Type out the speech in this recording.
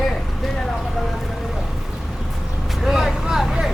Hindi, lalapat lang natin na rin. Sige.